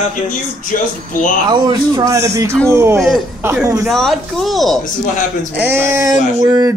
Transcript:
Can you just block? I was trying to be cool. You're not cool. This is what happens when you try to be flashy. And we're